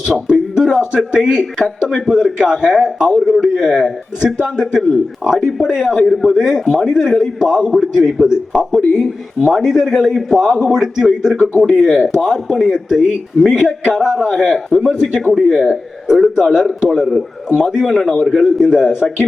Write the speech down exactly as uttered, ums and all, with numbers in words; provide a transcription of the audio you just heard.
இந்து ராஷ்டிரத்தை கட்டமைப்பதற்காக அவர்களுடைய சித்தாந்தத்தில் அடிப்படையாக இருப்பது மனிதர்களை பாகுபடுத்தி வைப்பது. அப்படி மனிதர்களை பாகுபடுத்தி வைத்திருக்கக்கூடிய பார்ப்பனியத்தை மிக கராராக விமர்சிக்கக்கூடிய எழுத்தாளர் தோழர் மதிவண்ணன் அவர்கள் இந்த சக்கி.